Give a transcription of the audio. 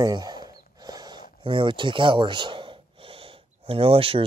I mean, it would take hours. I know I sure.